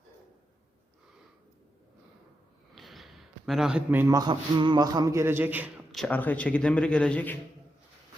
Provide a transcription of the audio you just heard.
Merak etmeyin, makamı gelecek. Arkaya çeki demiri gelecek.